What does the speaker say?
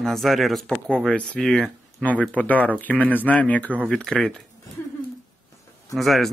Назарій розпаковує свій новий подарок, і ми не знаємо, як його відкрити. Назарій,